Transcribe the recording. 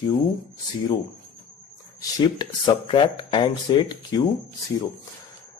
Q0. Shift, subtract and set Q0.